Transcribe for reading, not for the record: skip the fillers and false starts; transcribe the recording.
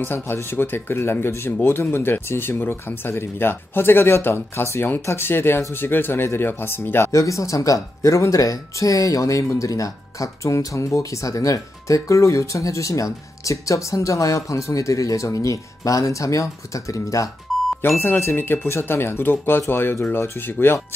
영상 봐주시고 댓글을 남겨주신 모든 분들 진심으로 감사드립니다. 화제가 되었던 가수 영탁씨에 대한 소식을 전해드려 봤습니다. 여기서 잠깐, 여러분들의 최애 연예인분들이나 각종 정보 기사 등을 댓글로 요청해주시면 직접 선정하여 방송해드릴 예정이니 많은 참여 부탁드립니다. 영상을 재밌게 보셨다면 구독과 좋아요 눌러주시고요.